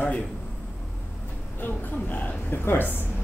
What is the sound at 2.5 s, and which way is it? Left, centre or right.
Speech, left.